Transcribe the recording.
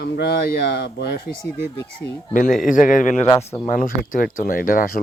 আমরা বয়স হয়েছি দেখছি। বেলে এই জায়গায় বেলে রাস্তা মানুষ হাঁটতে পারতো না, এটার আসল।